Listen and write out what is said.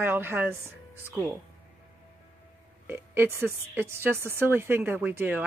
Child has school. It's just a silly thing that we do.